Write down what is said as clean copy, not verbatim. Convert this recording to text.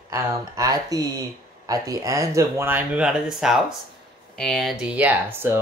At the end of when I move out of this house. And yeah, so.